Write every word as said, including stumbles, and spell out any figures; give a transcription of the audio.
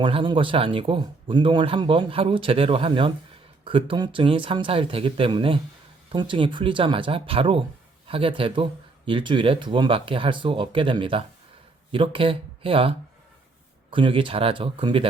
하는 것이 아니고 운동을 한번 하루 제대로 하면 그 통증이 삼, 사 일 되기 때문에 통증이 풀리자마자 바로 하게 돼도 일주일에 두 번밖에 할 수 없게 됩니다. 이렇게 해야 근육이 자라죠. 근비대.